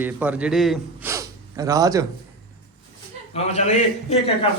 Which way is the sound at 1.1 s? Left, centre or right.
Centre.